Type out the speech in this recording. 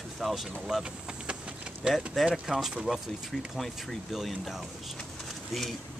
2011. That accounts for roughly $3.3 billion. The